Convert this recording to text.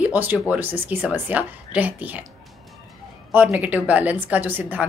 Osteoporosis की समस्या रहती है। और नेगेटिव बैलेंस का जो सिद्धांत।